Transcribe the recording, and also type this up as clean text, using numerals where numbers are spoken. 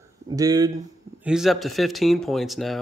Dude, he's up to 15 points now.